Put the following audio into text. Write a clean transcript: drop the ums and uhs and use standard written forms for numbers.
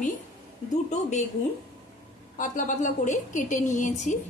আমি দুটো বেগুন পাতলা পাতলা করে কেটে নিয়েছি।